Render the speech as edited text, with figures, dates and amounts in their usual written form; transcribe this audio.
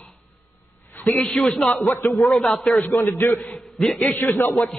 The issue is not what the world out there is going to do. The issue is not what